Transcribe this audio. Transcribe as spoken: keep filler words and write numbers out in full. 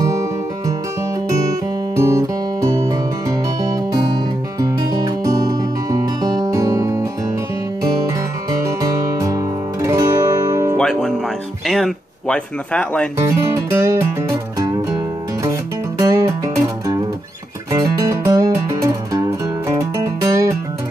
White Wind Mice and Wife in the Fat Lane.